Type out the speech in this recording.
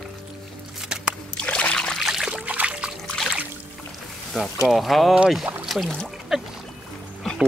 តកហើយ ពេញ។